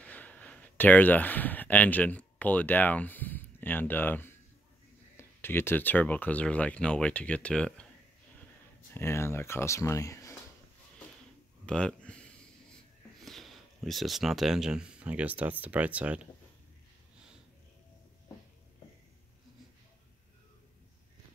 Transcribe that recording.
tear the engine, pull it down, and to get to the turbo, because there's like no way to get to it, and that costs money. But at least it's not the engine. I guess that's the bright side.